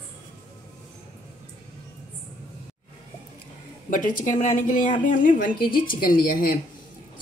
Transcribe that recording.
Butter chicken बनाने के लिए यहाँ पे हमने 1 kg chicken लिया है।